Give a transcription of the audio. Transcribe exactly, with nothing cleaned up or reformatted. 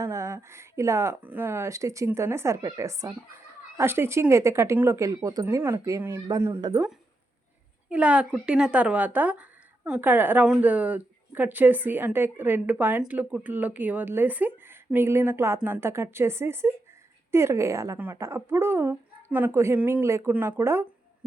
ఇలా స్టిచ్చింగ్తోనే సరిపెట్టేస్తాను. ఆ స్టిచ్చింగ్ అయితే కటింగ్లోకి వెళ్ళిపోతుంది, మనకు ఏమి ఇబ్బంది ఉండదు. ఇలా కుట్టిన తర్వాత రౌండ్ కట్ చేసి, అంటే రెండు పాయింట్లు కుట్లలోకి వదిలేసి మిగిలిన క్లాత్ని అంతా కట్ చేసేసి తిరగేయాలన్నమాట. అప్పుడు మనకు హెమ్మింగ్ లేకున్నా కూడా.